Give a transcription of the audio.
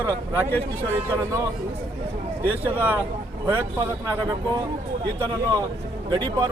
ರಾಕೇಶ್ ಕಿಶೋರ್ ಈತನನ್ನು ದೇಶದ ಭಯೋತ್ಪಾದಕನಾಗಬೇಕು, ಈತನನ್ನು ಗಡೀಪಾರು.